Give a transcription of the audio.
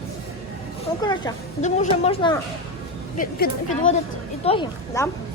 Ну, короче, думаю, вже можна підводити итоги, да?